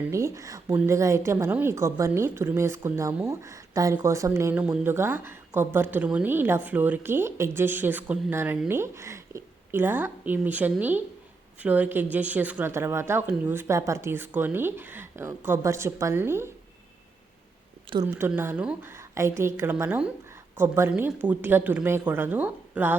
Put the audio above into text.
ముందుగా అయితే మనం ఈ కొబ్బరిని తురిమేసుకుందాము. దానికోసం నేను ముందుగా కొబ్బరి తురుముని ఇలా ఫ్లోర్కి అడ్జస్ట్ చేసుకుంటున్నానండి. ఇలా ఈ మిషన్ని ఫ్లోర్కి అడ్జస్ట్ చేసుకున్న తర్వాత ఒక న్యూస్ పేపర్ తీసుకొని కొబ్బరి చిప్పల్ని తురుముతున్నాను. అయితే ఇక్కడ మనం కొబ్బరిని పూర్తిగా తురిమేయకూడదు.